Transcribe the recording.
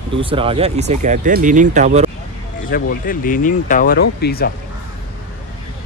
दूसरा आ गया, इसे कहते हैं लीनिंग टावर, इसे बोलते हैं leaning tower of Pisa.